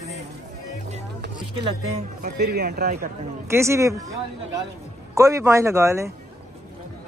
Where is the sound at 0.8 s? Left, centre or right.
Centre.